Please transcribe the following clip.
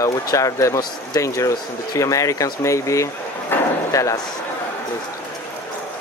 Which are the most dangerous? The three Americans, maybe? Tell us, please.